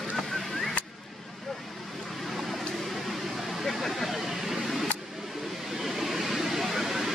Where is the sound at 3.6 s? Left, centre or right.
Centre.